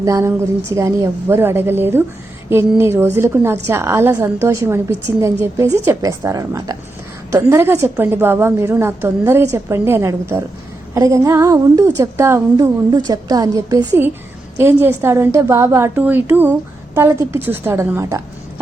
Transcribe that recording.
జ్ఞానం గురించి కానీ ఎవ్వరూ అడగలేదు. ఎన్ని రోజులకు నాకు చాలా సంతోషం అనిపించింది అని చెప్పేసి చెప్పేస్తారనమాట. తొందరగా చెప్పండి బాబా, మీరు నాకు తొందరగా చెప్పండి అని అడుగుతారు. అడగంగా ఉండు చెప్తా, ఉండు ఉండు చెప్తా అని చెప్పేసి ఏం చేస్తాడు అంటే బాబా అటు ఇటు తల తిప్పి చూస్తాడనమాట.